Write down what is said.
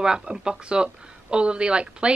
Wrap and box up all of the like plates.